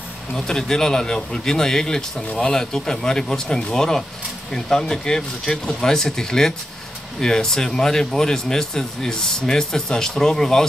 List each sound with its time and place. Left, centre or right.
0.5 s speech: centre